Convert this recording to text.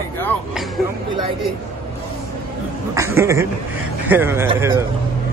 I'm gonna be like this. Yeah.